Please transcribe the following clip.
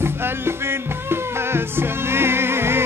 في قلب المسامير.